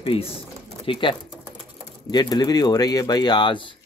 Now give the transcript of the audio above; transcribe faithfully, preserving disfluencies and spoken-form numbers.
Piece, ठीक है। ये डिलीवरी हो रही है भाई आज।